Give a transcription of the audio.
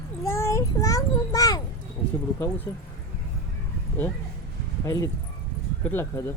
સીબડું ખાવું છે? હે, ખાઈ લીધું? કેટલા ખાધા?